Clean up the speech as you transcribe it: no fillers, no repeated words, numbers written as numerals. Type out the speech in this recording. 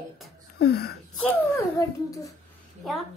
गरिदिन्छु।